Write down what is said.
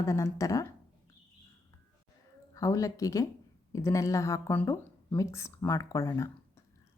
ಆದ ನಂತರ ಅವಲಕ್ಕಿಗೆ ಇದನ್ನೆಲ್ಲ ಹಾಕ್ಕೊಂಡು ಮಿಕ್ಸ್ ಮಾಡ್ಕೊಳ್ಳೋಣ.